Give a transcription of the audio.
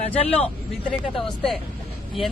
ప్రజల్లో వ్యతిరేకత వస్తే.